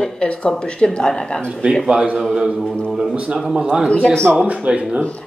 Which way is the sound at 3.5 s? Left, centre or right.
Right.